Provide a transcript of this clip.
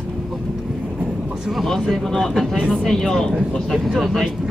お忘れ物なさいませんようご支度ください。